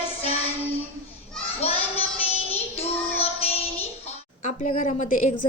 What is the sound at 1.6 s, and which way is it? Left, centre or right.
Child singing, left.